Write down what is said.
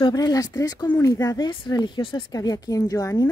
Sobre las tres comunidades religiosas que había aquí en Ioannina.